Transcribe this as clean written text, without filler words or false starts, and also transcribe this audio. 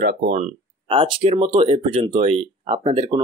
রাখুন। আজকের মতো এ পর্যন্তই। আপনাদের কোনো